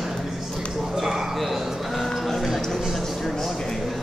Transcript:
I told you that's a Game.